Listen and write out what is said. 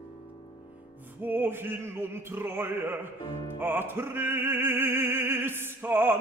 Wohin nun Treue, da Tristan?